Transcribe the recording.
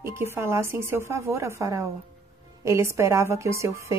e que falasse em seu favor a Faraó. Ele esperava que o seu